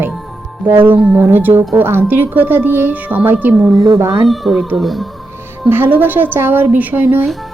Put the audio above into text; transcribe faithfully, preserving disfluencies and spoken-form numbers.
বরং মনোযোগ ও আন্তরিকতা দিয়ে সময়কে মূল্যবান করে তুলুন। ভালোবাসা চাওয়ার বিষয় নয়।